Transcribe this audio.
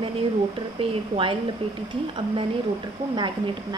मैंने रोटर पे कॉइल लपेटी थी, अब मैंने रोटर को मैग्नेट बनाया।